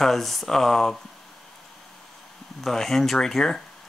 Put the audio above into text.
Because the hinge right here.